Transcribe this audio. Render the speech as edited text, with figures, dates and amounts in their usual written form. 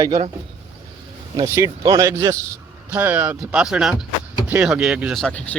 કરે ને સીટ પણ એડજસ્ટ થાય, પાછળના થઈ શકે એડજસ્ટ આખી.